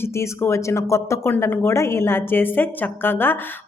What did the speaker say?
తీసుకువచ్చిన కొత్త కుండను కూడా ఇలా చేస్తే చక్కగా.